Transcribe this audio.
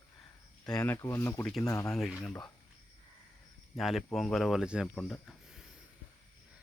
തേനൊക്കെ വന്ന് കുടിക്കുന്ന കാണാൻ കഴിയും കണ്ടോ. ഞാലിപ്പൂവൻ കൊല കൊലച്ച് നിൽപ്പുണ്ട്.